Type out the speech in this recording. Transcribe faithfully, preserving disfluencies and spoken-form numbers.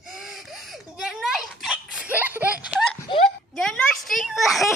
Gymnastics. Gymnastics.